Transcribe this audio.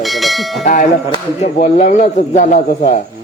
आयला, तिथं बोलला ना तर झाला तसा.